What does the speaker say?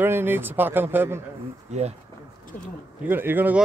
There any need to park on the pavement? Yeah. You're gonna go?